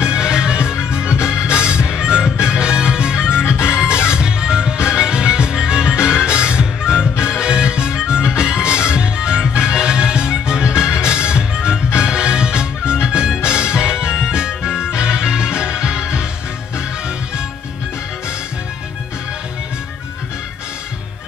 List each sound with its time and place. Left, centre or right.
0.0 s music: centre
3.6 s music: left
4.1 s music: centre
8.2 s music: left
8.5 s music: centre